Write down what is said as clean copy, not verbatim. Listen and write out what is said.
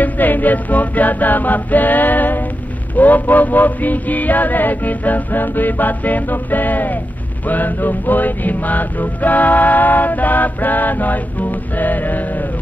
Sem desconfiar da má fé, o povo fingia alegre, dançando e batendo pé. Quando foi de madrugada, pra nós trouxeram.